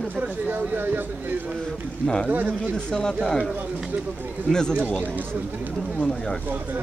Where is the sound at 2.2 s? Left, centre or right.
Right.